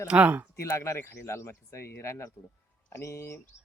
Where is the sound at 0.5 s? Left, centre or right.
Left.